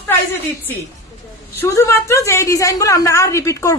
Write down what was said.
প্রাইসে দিচ্ছি, শুধুমাত্র যে ডিজাইনগুলো আমরা আর রিপিট করব।